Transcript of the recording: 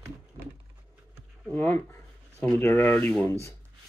Hold on. Some of their early ones.